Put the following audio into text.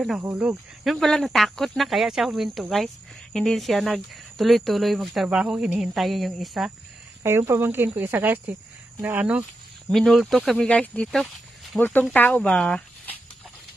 Nahulog. Yung pala natakot na kaya siya huminto, guys. Hindi siya nagtuloy-tuloy magtrabaho. Hinihintay yung isa. Kaya yung pamangkin ko isa, guys, na ano, minulto kami, guys, dito. Multong tao ba?